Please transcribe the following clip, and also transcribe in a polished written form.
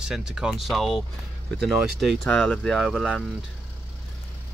Center console with the nice detail of the Overland.